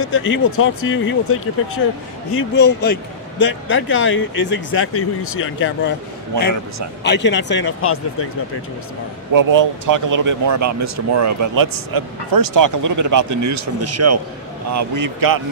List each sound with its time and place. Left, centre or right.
0.0 s a man's voice: left
2.3 s a man's voice: left
7.0 s a man's voice: left
9.3 s speech: right